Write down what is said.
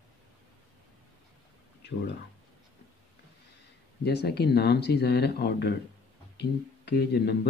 जोड़ा। जैसा कि नाम से ज़ाहिर है ऑर्डर, इनके जो नंबर।